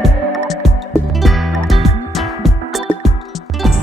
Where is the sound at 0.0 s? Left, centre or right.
Centre.